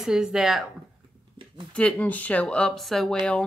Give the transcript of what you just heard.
That didn't show up so well.